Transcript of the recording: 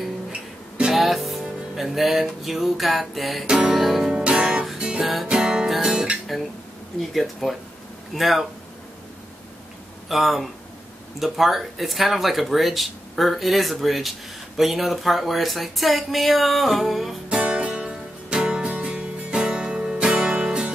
F, and then you got that, and you get the point. Now, the part, it's kind of like a bridge, or it is a bridge, but you know the part where it's like, take me home.